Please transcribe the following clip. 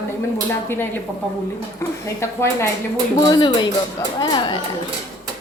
નહીં, મને બોલાવતી ના એટલે પપ્પા બોલે, નહીં તો ખોય ના એટલે બોલું. બોલું ભાઈ પપ્પા, બરાબર.